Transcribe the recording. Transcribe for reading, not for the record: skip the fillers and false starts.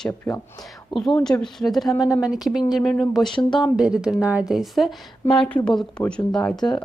Yapıyor. Uzunca bir süredir, hemen hemen 2020'nin başından beridir neredeyse Merkür Balık burcundaydı.